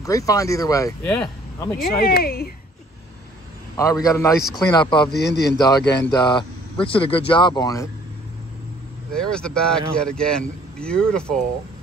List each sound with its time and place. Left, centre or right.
0.0 s speech: centre
1.8 s speech: left
3.7 s speech: centre
5.1 s speech: left
5.5 s speech: centre
9.1 s speech: centre